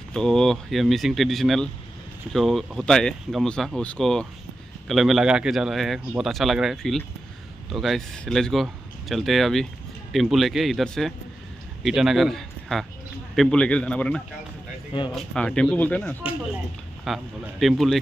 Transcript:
तो ये missing traditional जो होता है गमोसा, उसको गले में लगा के जा रहा है, बहुत अच्छा लग रहा है फील। तो guys let's go, चलते हैं अभी टेम्पू लेके इधर से ईटानगर। हाँ टेम्पू लेके जाना पड़ेगा ना, हाँ टेम्पू बोलते हैं ना उसको? हाँ टेम्पू।